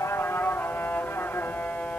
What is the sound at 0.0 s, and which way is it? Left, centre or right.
Music, left.